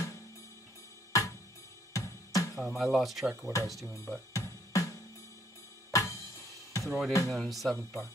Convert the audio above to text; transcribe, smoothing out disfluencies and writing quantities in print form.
I lost track of what I was doing, but throw it in on the seventh bar.